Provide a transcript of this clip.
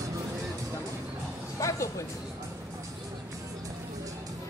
Pòtoprens.